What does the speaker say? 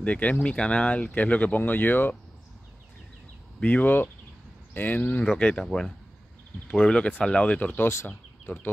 De qué es mi canal, qué es lo que pongo yo. Vivo en Roquetas, bueno, un pueblo que está al lado de Tortosa.